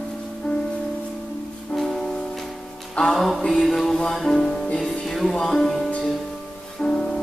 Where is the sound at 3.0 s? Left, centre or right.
Centre.